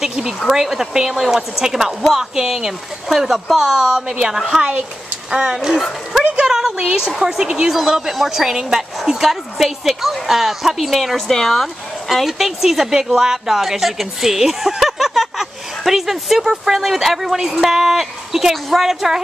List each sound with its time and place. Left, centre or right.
0.0 s a sound: centre
0.5 s a woman's voice: centre
7.7 s a woman's voice: centre
11.1 s speech: centre